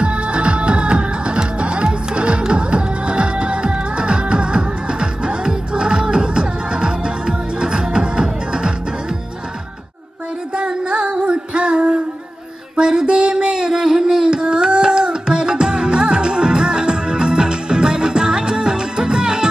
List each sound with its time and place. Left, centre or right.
0.0 s music: right
10.5 s music: right
12.7 s a sound: right